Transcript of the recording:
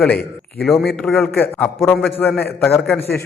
കിലോമീറ്ററുകൾക്ക് അപ്പുറം വെച്ച് തന്നെ തകർക്കാൻ ശേഷി.